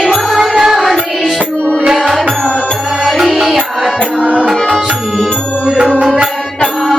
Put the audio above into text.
मन निष्ठुर न करी आता. श्री गुरु दत्ता.